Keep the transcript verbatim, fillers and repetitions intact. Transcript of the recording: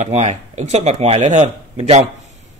Mặt ngoài, ứng suất mặt ngoài lớn hơn bên trong.